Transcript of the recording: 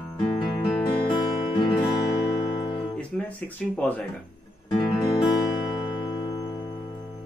इसमें 16 पॉज आएगा।